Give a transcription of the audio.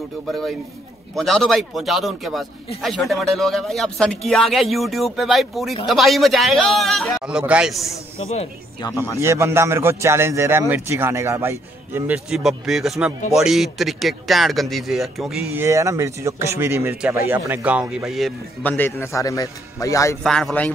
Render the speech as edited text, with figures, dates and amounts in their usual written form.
YouTuber भाई पहुंचा दो भाई, पहुंचा दो उनके पास। छोटे मोटे लोग हैं भाई। अब सनकी आ गया यूट्यूब पे भाई, पूरी तबाही मचाएगा। हेलो गाइस, ये बंदा मेरे को चैलेंज दे रहा है मिर्ची खाने का भाई। ये मिर्ची बब्बे कसम बड़ी तरीके घैंट गंदी सी है, क्योंकि ये है ना मिर्ची जो कश्मीरी मिर्च है भाई, अपने गांव की भाई। ये बंदे इतने सारे में भाई, आई फैन फॉलोइंग।